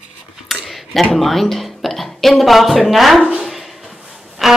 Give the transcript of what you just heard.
Never mind. But in the bathroom now.